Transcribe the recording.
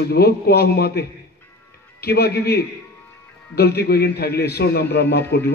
Dibo, koa humate kiba kibi galti koi kena thakile Isor nam para maaf kori dibo.